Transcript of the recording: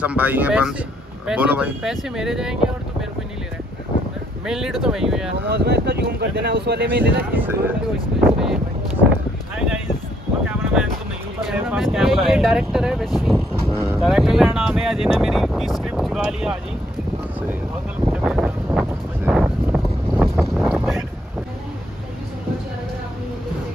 हम भाई हैं बंस। बोलो भाई। पैसे मेरे जाएंगे और तू मेरे को नहीं ले रहा है। मेन लीड तो मैं ही हूँ यार। मोमोज में इसका जूम कर देना, उस वाले में लेना। सही है। हाय गाइस, मैं कैमरामैन तो नहीं हूँ पर मेरे पास कैमरा है। ये डायरेक्टर है वैसे। डायरेक्टर मेरा नाम है अजय ने मेरी की स्क्रिप्ट चुरा लिया आज ही। सही है। बहुत गलत है मेरे साथ।